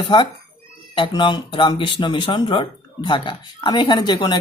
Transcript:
ইত্তেফাক, ১ নং Ramakrishna mission road, Dhaka. আমি এখানে যে কোনো।